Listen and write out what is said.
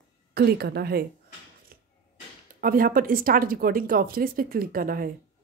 Click करना है। अब यहाँ पर स्टार्ट रिकॉर्डिंग का ऑप्शन है, इस पर क्लिक करना है।